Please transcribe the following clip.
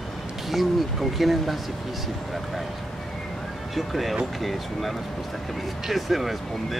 ¿Con quién es más difícil tratar? Yo creo que es una respuesta que me merece responder.